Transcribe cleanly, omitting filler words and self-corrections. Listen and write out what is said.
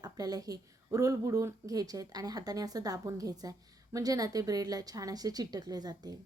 आपल्याला हे रोल बुडवून घ्यायचे आहेत आणि हाताने असं दाबून घ्यायचं आहे, म्हणजे ना ते ब्रेडला छान असे चिटकले जातील.